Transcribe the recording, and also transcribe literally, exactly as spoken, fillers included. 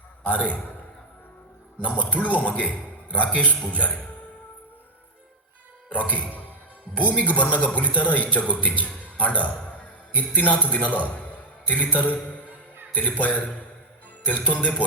ಆರೆ ನಮ್ಮ ತುಳುವ ಮಗೆ ರಾಕೇಶ್ ಪೂಜಾರಿ. ರಾಕಿ ಭೂಮಿಗೆ ಬನ್ನಗ ಬುಲಿತರ ಇಚ್ಚ ಗೊತ್ತಿಜ್ಜಿ, ಆಂಡ ಇತ್ತಿನಾಥ ದಿನಲ ತಿಳಿತರು, ತೆಲಿಪಾಯರು, ತೆಲ್ತೊಂದೇ.